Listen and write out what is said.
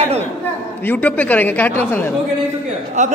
YouTube पे करेंगे, क्या टेंशन ले रहा।